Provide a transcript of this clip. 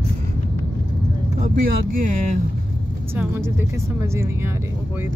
अभी आगे है। अच्छा, मुझे देखे समझ ही नहीं आ रही। वही।